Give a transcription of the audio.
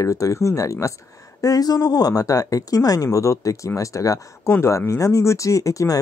るというふうになります。で、映像の方はまた駅前に戻ってきましたが、今度は南口駅前。